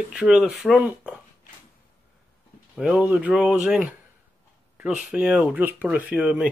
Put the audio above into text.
Picture of the front with all the drawers in, just for you. Just put a few of me.